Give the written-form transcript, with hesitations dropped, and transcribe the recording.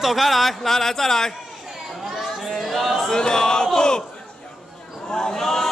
走开来，来来再来。石头布。